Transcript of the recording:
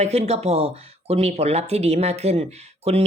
ขึ้นก็พอ คุณมีผลลัพธ์ที่ดีมากขึ้น คุณ